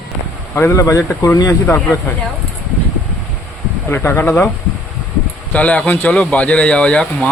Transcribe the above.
আগে তাহলে বাজারটা করে নিয়ে আসি, তারপরে খাই। তাহলে টাকাটা দাও। তাহলে এখন চলো বাজারে যাওয়া যাক।